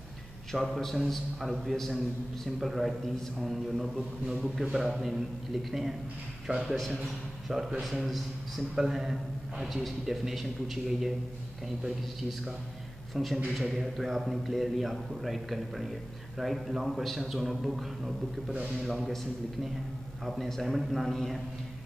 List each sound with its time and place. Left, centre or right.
0.5 s a man's voice: centre
6.4 s a man's voice: centre
7.4 s a man's voice: centre
18.5 s a man's voice: right
18.9 s a man's voice: centre
20.2 s a man's voice: centre
20.6 s a man's voice: centre